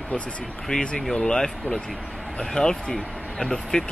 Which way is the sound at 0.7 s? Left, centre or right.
Left.